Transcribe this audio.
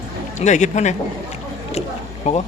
근데 이게 편해. 먹어.